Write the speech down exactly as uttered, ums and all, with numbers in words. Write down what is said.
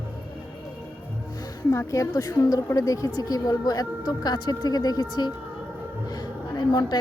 মাকে এত সুন্দর করে দেখেছি, কি বলবো, এত কাছের থেকে দেখেছি, মানে মনটা।